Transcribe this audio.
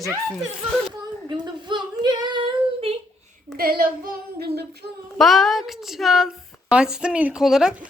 Telefon kılıfım geldi. Telefon kılıfım. Bakacağız. Açtım ilk olarak.